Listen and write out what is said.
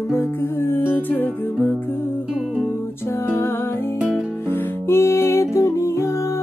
जगमग जगमग हो जाए ये दुनिया।